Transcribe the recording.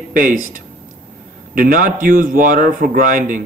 Paste. Do not use water for grinding.